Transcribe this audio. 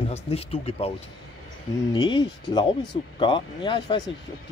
Hast nicht du gebaut. Nee, ich glaube sogar, ja, ich weiß nicht, ob